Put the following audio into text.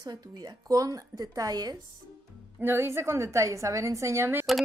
De tu vida, con detalles. No dice con detalles, a ver, enséñame. Pues.